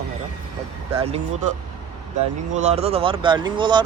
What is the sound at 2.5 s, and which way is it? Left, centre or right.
Speech, centre.